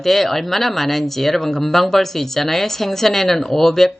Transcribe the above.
얼마나 많은지 여러분 금방 볼 수 있잖아요. 생선에는 500.